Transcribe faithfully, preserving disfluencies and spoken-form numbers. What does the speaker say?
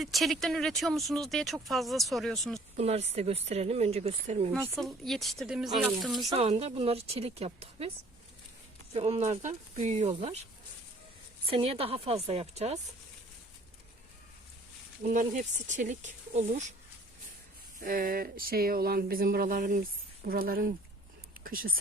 Çelikten üretiyor musunuz diye çok fazla soruyorsunuz. Bunları size gösterelim. Önce göstermemiştim. Nasıl yetiştirdiğimizi, Aynen. yaptığımızı. Şu anda bunları çelik yaptık biz. Ve onlar da büyüyorlar. Seneye daha fazla yapacağız. Bunların hepsi çelik olur. Ee, şey olan bizim buralarımız, buraların kışı.